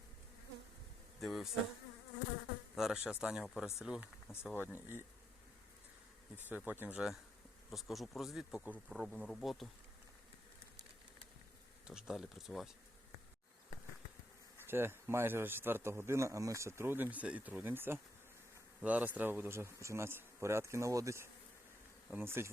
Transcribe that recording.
Дивився. Зараз ще останнього переселю на сьогодні і все, і потім вже розкажу про звіт, покажу пророблену роботу. Тож далі працювати. Ще майже вже четверта година, а ми ще трудимося і трудимося. Зараз треба буде вже починати порядки наводити, носити.